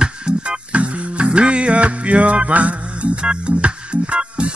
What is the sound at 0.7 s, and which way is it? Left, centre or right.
Music, right.